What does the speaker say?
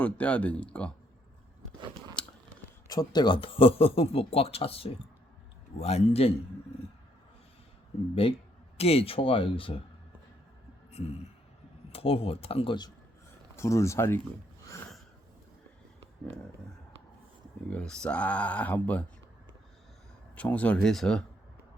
떼야 되니까 촛대가 너무 꽉 찼어요. 완전히 몇 개의 초가 여기서 홀홀 탄 거죠. 불을 살린 거예요. 이걸 싹 한번 청소를 해서.